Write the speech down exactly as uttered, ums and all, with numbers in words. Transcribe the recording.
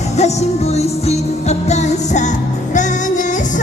다시 볼 수 없던 사랑을.